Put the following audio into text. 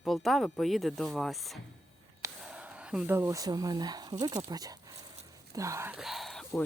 Полтави поїде до вас. Вдалося в мене викопати. Так, ось.